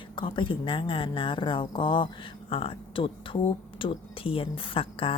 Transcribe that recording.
ก็ไปถึงหน้างานนะ เราก็ จุดธูปจุดเทียนสักกา